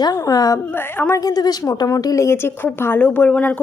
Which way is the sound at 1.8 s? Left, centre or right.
Left.